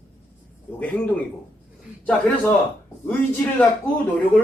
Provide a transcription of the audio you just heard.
요게 행동이고. 자, 그래서 의지를 갖고 노력을.